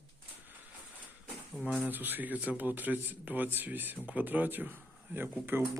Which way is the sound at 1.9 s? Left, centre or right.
Right.